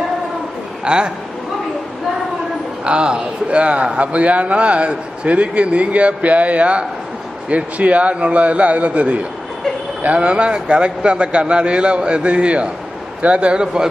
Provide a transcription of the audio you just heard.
ஆ ஆ அப்போ ஏன்னா சரிக்கு நீங்கள் பேயா யட்சியான்னுள்ளதெல்லாம் அதில் தெரியும். ஏன்னா கரெக்டாக அந்த கண்ணாடியில் தெரியும். சில டைமில்.